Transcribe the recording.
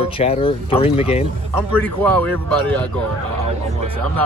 Chatter during the game? I'm pretty quiet with everybody I go. I want to say I'm not.